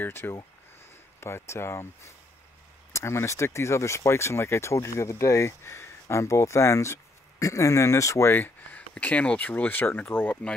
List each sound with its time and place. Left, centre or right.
0.0 s speech: left
9.0 s speech: left